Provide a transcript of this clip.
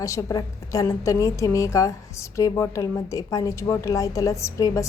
त्यानंतर इथे मी एका स्प्रे बॉटलमध्ये, पाण्याची बॉटल आहे त्याला स्प्रे.